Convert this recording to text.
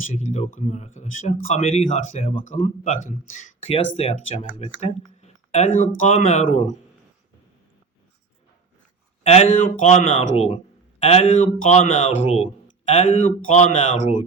Şekilde okunuyor arkadaşlar. Kameri harflere bakalım. Bakın kıyas da yapacağım elbette. El kameru. El kameru. El kameru. El kameru.